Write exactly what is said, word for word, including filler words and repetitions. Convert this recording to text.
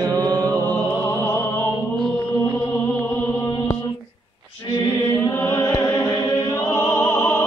Auzi și ne.